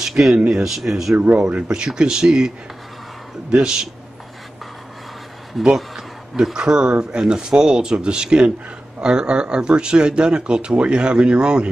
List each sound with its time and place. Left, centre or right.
0.0 s speech: centre
1.1 s speech: right
1.5 s speech: centre
3.5 s speech: centre
5.5 s speech: centre